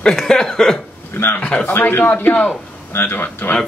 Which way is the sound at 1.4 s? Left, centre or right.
Left.